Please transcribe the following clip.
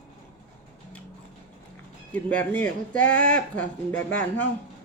กินแบบนี้ก็แซ่บค่ะ กินแบบบ้านเฮา